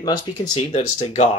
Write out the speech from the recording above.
It must be conceived, that is to God.